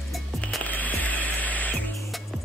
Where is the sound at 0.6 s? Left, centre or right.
Left.